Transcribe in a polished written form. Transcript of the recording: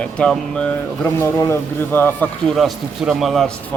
Tam ogromną rolę odgrywa faktura, struktura malarstwa.